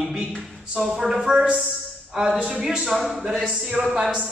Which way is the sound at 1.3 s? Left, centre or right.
Right.